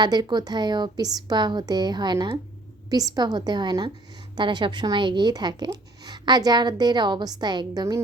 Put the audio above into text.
তাদের কোথায়ও পিছপা হতে হয় না, তারা সবসময় এগিয়েই থাকে। আর যাদের অবস্থা একদমই।